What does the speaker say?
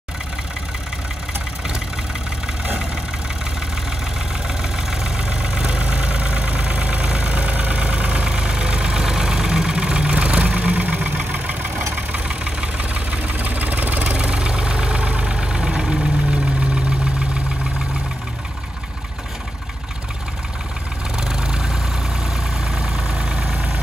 (no speech)